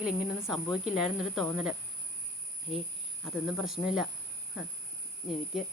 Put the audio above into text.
ഇങ്ങനെയൊന്നും സംഭവിക്കില്ലായിരുന്നൊരു തോന്നൽ. ഏയ് അതൊന്നും പ്രശ്നമില്ല, എനിക്ക്.